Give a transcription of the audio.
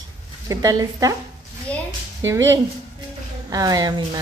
¿Qué tal está? Bien. Bien, bien. Ah, vaya, mi madre.